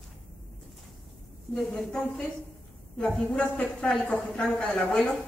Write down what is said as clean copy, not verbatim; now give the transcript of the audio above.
Desde entonces, la figura espectral y cojitranca del abuelo